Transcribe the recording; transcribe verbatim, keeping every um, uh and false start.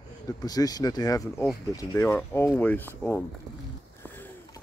The position that they have an off button, they are always on.